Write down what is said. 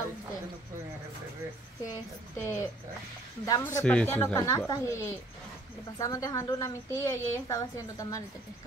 Que andamos repartiendo canastas y le pasamos dejando una a mi tía y ella estaba haciendo tamales de pescado.